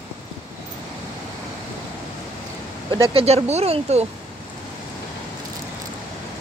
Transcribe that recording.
Udah kejar burung tuh.